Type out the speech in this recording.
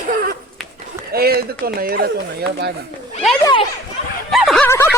এই তো চোর না, এরা চোর না, এরা পায় না। এই যে।